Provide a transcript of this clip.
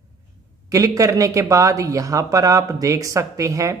Click करने के बाद यहाँ पर आप देख सकते हैं।